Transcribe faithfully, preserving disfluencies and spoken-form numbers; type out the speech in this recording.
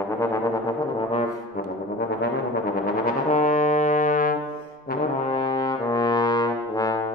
(no speech)